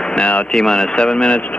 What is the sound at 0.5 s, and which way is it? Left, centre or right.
Speech, centre.